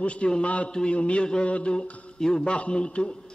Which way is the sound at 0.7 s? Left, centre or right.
Centre.